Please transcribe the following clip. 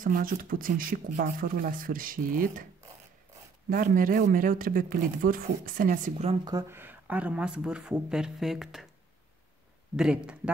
Să mă ajut puțin și cu bufferul la sfârșit, dar mereu, mereu trebuie pilit vârful să ne asigurăm că a rămas vârful perfect drept. Da?